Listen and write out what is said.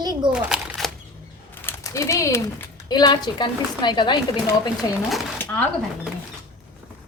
గోవా. ఇది ఇలాచి కనిపిస్తున్నాయి కదా, ఇంకా దీన్ని ఓపెన్ చేయను. ఆగు హనీ.